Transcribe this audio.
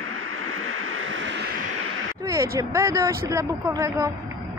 Tu jedzie B do osiedla Bukowego.